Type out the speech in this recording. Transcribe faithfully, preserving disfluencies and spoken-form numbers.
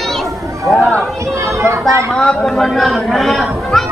Ya, pertama pemenangnya.